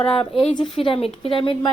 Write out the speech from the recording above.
এই যে pyramid, pyramid.